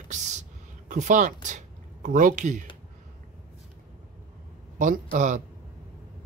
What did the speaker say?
Cufant, Grookey,